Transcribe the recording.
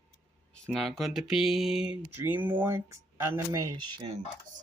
It's not going to be DreamWorks Animations.